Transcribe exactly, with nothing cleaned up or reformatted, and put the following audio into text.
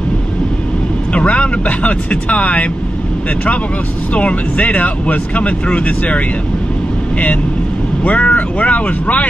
Around about the time that Tropical Storm Zeta was coming through this area. And where, where I was riding,